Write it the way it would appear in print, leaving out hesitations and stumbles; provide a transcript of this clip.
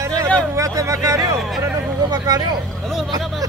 No jugaste Macario, ahora no jugó Macario. Saludos.